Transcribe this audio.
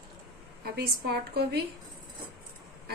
अब इस पार्ट को भी।